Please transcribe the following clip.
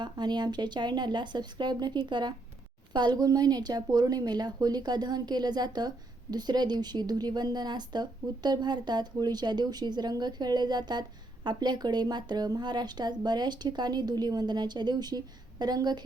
आणि आमच्या चॅनलला सबस्क्राईब नक्की करा. फाल्गुन महिन्याच्या पौर्णिमेला होलिका दहन केलं जातं. दुसऱ्या दिवशी धुलिवंदन असतं. उत्तर भारतात होळीच्या दिवशीच रंग खेळले जातात. आपल्याकडे मात्र महाराष्ट्रात बऱ्याच ठिकाणी धुलिवंदनाच्या दिवशी रंग.